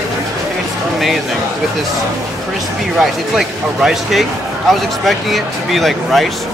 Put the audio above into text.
Tastes amazing with this crispy rice. It's like a rice cake. I was expecting it to be like rice.